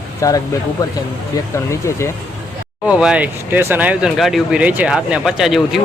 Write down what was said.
ચારક bag ઉપર છે અને બે ત્રણ નીચે છે. ઓ ભાઈ, સ્ટેશન આવ્યું હતું ને ગાડી ઊભી રહી છે. 7:50 જેવું થયું.